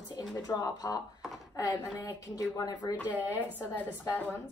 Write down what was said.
Put it in the drawer pot, and I can do one every day, so they're the spare ones.